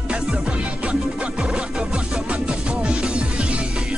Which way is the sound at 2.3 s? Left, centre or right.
Right.